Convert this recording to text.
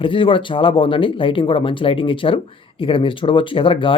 ప్రతిదీ కూడా చాలా బాగుందండి. లైటింగ్ కూడా మంచి లైటింగ్ ఇచ్చారు. ఇక్కడ మీరు చూడవచ్చు ఎదర.